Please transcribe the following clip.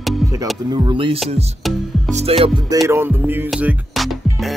Check out the new releases. Stay up to date on the music.